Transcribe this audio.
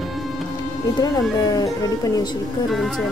இதில் நம்ம ரெடி பண்ணி வச்சுருக்க ரோல்ஸ்.